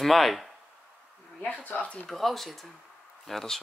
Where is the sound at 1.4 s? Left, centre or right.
Left.